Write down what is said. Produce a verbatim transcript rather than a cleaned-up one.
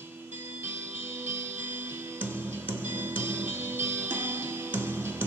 (no speech)